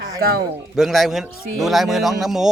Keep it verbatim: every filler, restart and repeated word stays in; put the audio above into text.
เก้า เบิ่งลายมือดูลายมือน้องนโม